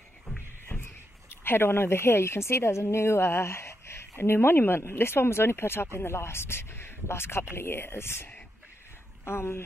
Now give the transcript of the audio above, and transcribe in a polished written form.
Head on over here, you can see there's a new monument. This one was only put up in the last couple of years.